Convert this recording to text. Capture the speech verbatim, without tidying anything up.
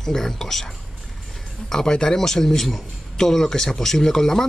gran cosa. Apretaremos el mismo todo lo que sea posible con la mano.